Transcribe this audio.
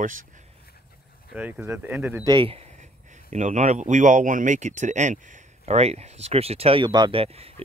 Right? Because at the end of the day, you know, none of we all want to make it to the end. All right, the scripture tell you about that.